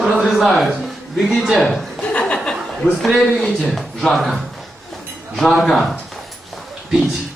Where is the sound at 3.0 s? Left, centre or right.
Centre.